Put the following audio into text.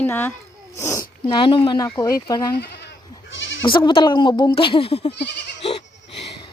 Na ano man ako eh, parang gusto ko ba talagang mabungkal.